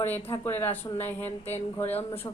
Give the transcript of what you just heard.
ঠাকুরের আসন নাই, হ্যান ত্যান, ঘরে অন্য সব।